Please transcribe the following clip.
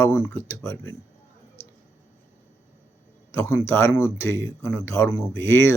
করতে পারবেন। তখন তার মধ্যে কোনো ধর্মভেদ।